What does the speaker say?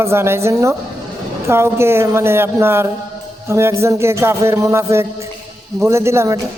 যায় না। এই জন্য কাউকে মানে আপনার আমি একজনকে কাফের মুনাফেক বলে দিলাম, এটা।